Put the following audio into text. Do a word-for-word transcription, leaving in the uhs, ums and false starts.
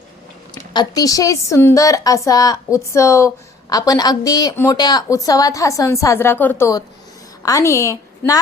अतिशय सुंदर असा उत्सव. आपण अगदी मोठ्या उत्सवात हा सण साजरा करतो आणि.